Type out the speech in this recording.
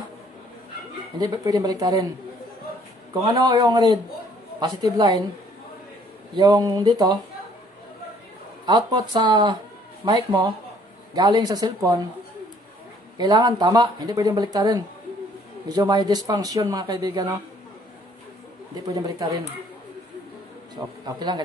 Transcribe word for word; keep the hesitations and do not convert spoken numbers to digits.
Hindi pwedeng baliktarin. Kung ano yung red, positive line, yung dito, output sa mic mo, galing sa cellphone, kailangan tama, hindi pwedeng baliktarin. Medyo may dysfunction mga kaibigan, no? Hindi pwedeng baliktarin. So, okay lang.